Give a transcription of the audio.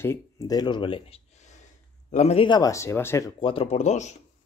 Sí, de los belenes. La medida base va a ser 4x2.